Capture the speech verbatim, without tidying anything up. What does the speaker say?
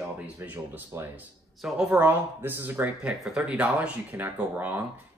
All these visual displays. So overall, this is a great pick. For thirty dollars, you cannot go wrong.